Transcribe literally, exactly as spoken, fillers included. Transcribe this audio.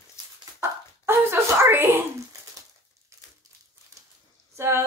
Uh, I'm so sorry. So.